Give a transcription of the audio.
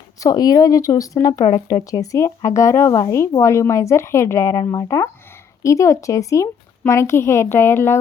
So ఈరోజు చూస్తున్న product వచ్చేసి అగారో వారి వాల్యూమైజర్ హెయిర్ డ్రయర్ అనమాట. ఇది వచ్చేసి మనకి హెయిర్ డ్రయర్ లాగా.